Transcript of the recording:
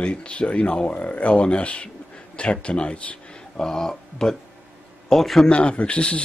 You know, L&S tectonites. But ultramafics, this is